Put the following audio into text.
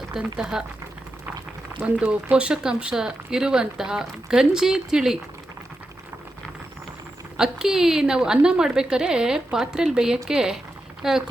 ಒಂದು ಪೋಷಕಾಂಶ ಇರುವಂತಹ ಗಂಜಿ ತಿಳಿ ಅಕ್ಕಿ. ನಾವು ಅನ್ನ ಮಾಡಬೇಕಾದ್ರೆ ಪಾತ್ರೆಯಲ್ಲಿ ಬೇಯೋಕ್ಕೆ.